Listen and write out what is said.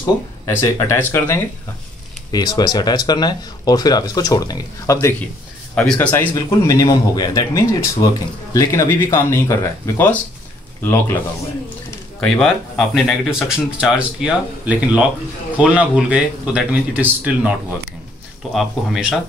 इसको ऐसे अटैच कर देंगे, ये इसको ऐसे अटैच करना है और फिर आप इसको छोड़ देंगे। अब देखिए, अब इसका साइज बिल्कुल मिनिमम हो गया है, that means it's working, लेकिन अभी भी काम नहीं कर रहा है because lock लगा हुआ है। कई बार आपने negative suction charge किया लेकिन लॉक खोलना भूल गए, तो that means it is still not working. तो आपको हमेशा